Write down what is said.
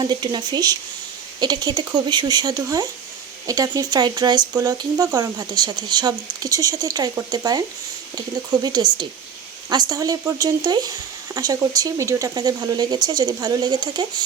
আমাদের tuna fish. এটা খেতে খুবই সুস্বাদু হয়। এটা আপনি ফ্রাইড রাইস, পোলাও কিংবা গরম ভাতের সাথে সব কিছুর সাথে ট্রাই করতে পারেন। এটা কিন্তু খুবই টেস্টি। আজ তাহলে এ পর্যন্তই। আশা করছি ভিডিওটা আপনাদের ভালো লেগেছে। যদি ভালো লেগে থাকে